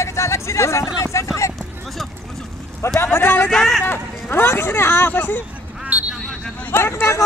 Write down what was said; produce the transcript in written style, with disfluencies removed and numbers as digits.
बचा ले जा। वो किसने? हाँ बस। बैक।